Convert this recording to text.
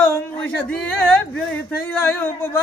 હું સધી ભેળી થઈ જાય.